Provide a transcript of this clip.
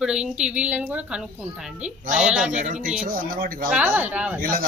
ఇప్పుడు ఇంటి వీళ్ళని కూడా కనుక్కుంటా అండి. మరి ఎలా జరిగింది? టీచర్ అంగన్వాడికి రావాలి, రావాలి.